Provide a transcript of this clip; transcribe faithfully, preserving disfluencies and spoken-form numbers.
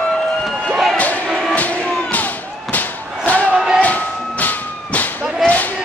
Son of a bitch! The